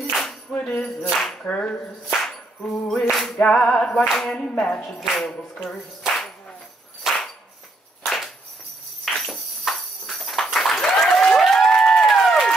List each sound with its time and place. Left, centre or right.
0.1 s music: centre
0.5 s music: centre
1.4 s clapping: centre
3.4 s clapping: centre
5.3 s music: centre
7.0 s a sound: centre